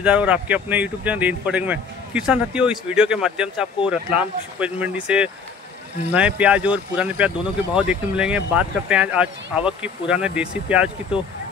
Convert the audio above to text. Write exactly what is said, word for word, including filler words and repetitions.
और आपके अपने YouTube channel infotech में। किसान साथियों, इस वीडियो के माध्यम से आपको रतलाम कृषि उपज मंडी से नए प्याज और पुराने प्याज दोनों के भाव देखने मिलेंगे। बात करते हैं आज, आज आवक की पुराने देसी प्याज की, तो।